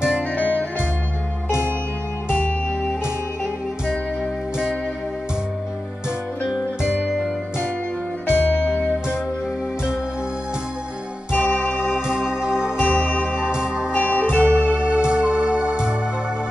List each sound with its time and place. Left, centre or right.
0.3 s music: left
6.8 s music: centre
8.3 s music: left
11.3 s organ: left
12.1 s music: centre
12.8 s music: left
13.3 s music: centre
13.9 s music: left
14.7 s music: centre